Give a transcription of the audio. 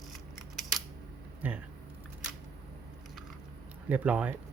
เนี่ย เรียบร้อย